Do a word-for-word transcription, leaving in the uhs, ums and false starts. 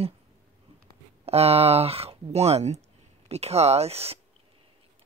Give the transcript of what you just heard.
Uh, one, because.